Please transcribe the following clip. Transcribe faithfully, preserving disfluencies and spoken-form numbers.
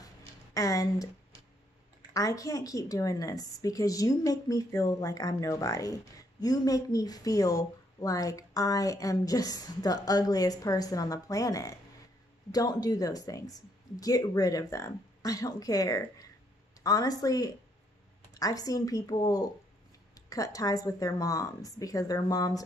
And I can't keep doing this because you make me feel like I'm nobody. You make me feel like I am just the ugliest person on the planet. Don't do those things. Get rid of them. I don't care. Honestly, I've seen people cut ties with their moms because their moms